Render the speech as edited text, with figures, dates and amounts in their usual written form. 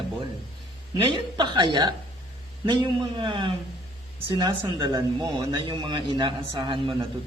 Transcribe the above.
Ngayon pa kaya na yung mga sinasandalan mo, na yung mga inaasahan mo na.